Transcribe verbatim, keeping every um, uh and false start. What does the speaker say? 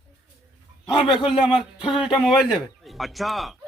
আমার বিয়ে করলে আমার শ্বশুরটা মোবাইল দেবে। আচ্ছা।